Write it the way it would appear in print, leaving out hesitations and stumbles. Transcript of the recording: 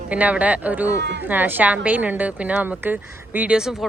പിന്നെ അവിടെ ഒരു ഷാമ്പെയിൻ ഉണ്ട്. പിന്നെ നമുക്ക് വീഡിയോസും.